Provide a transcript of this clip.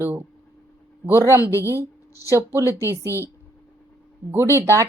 గుర్రం దిగి చెప్పులు తీసి గుడి.